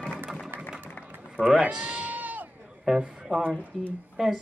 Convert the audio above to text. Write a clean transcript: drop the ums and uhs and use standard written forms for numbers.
Fresh. F-R-E-S.